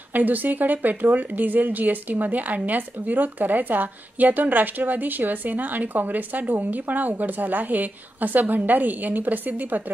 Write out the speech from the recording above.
आणि दुसरीकडे petrol diesel जीएसटीमध्ये आणण्यास विरोध करायचा, यातून राष्ट्रवादी, शिवसेना आणि काँग्रेसचा ढोंगीपणा उघड झाला आहे, असं भंडारी यांनी प्रसिद्धीपत्रकात.